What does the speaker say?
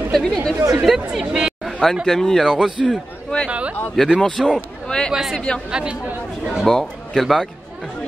T'as vu les deux petits B? Anne-Camille, alors reçu? Ouais. Il y a des mentions? Ouais, c'est bien. Bon, quel bac?